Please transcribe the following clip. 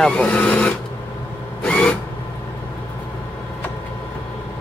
Level.